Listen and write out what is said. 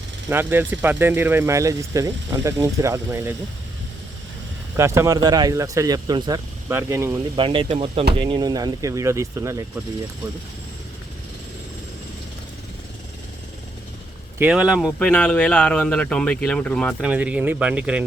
నాకు తెలిసి 18-20 మైలేజ్ ఇస్తుంది, అంతకు మించి రాదు మైలేజ్. కస్టమర్ ధర 5 లక్షలు చెప్తుంది సార్, బార్గెనింగ్ ఉంది. బండి అయితే మొత్తం జెన్యున్ ఉంది, అందుకే వీడియో తీస్తున్నా, లేకపోతే తీయకపోదు. కేవలం 34,690 కిలోమీటర్లు మాత్రమే తిరిగింది. బండికి 2.